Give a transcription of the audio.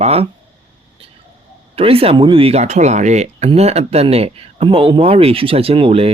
ပါ။တိရစ္ဆာန်မွေးမြူရေးကထွက်လာတဲ့အနံ့အသက်နဲ့အမှုန်အမွှားတွေရှူရှိုက်ခြင်းကိုလည်း